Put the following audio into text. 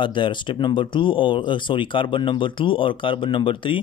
Other. Step number 2 और sorry carbon number 2 और carbon number 3।